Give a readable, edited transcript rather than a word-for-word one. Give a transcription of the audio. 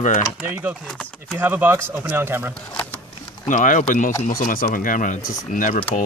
There you go, kids. If you have a box, open it on camera. No, I open most of my stuff on camera. It just never pulls.